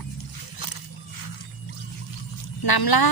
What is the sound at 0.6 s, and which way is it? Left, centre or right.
Wild animals, left.